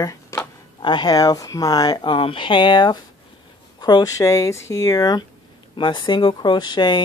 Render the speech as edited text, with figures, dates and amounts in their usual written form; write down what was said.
I have my half crochets here, my single crochet.